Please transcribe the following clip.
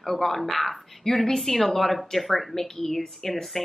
Oh God, math. You would be seeing a lot of different Mickeys in the same